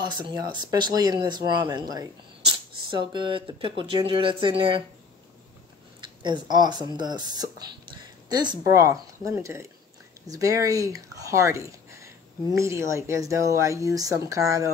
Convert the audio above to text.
Awesome, y'all, especially in this ramen. Like, so good. The pickled ginger that's in there is awesome. This broth, let me tell you, is very hearty, meaty, like as though I used some kind